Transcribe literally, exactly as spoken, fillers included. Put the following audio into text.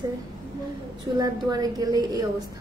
চুলার দুয়ারে গেলে এই অবস্থা।